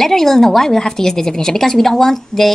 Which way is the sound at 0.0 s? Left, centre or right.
Centre.